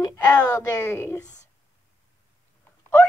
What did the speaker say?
Elders. Or